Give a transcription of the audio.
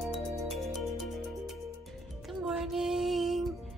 Good morning.